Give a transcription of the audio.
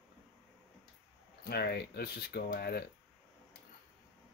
Alright, let's just go at it.